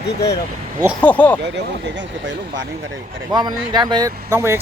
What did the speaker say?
ที่ได้แล้ว โอ้โห เดี๋ยวผมจะยังจะไปโรงพยาบาลนี่ก็ได้ ว่ามันยันไปต้องไป